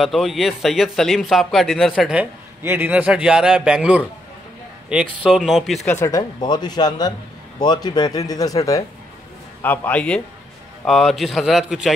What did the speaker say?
तो ये सैयद सलीम साहब का डिनर सेट है। ये डिनर सेट जा रहा है बेंगलुरु, 109 पीस का सेट है। बहुत ही शानदार, बहुत ही बेहतरीन डिनर सेट है। आप आइए और जिस हज़रात को चाहिए।